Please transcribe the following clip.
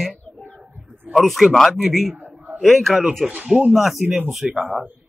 और उसके बाद में भी एक आलोचक दूधनाथ जी ने मुझसे कहा।